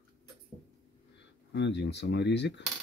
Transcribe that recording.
Один саморезик.